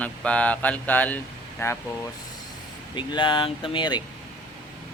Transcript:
Nagpakalkal, tapos biglang tumirik.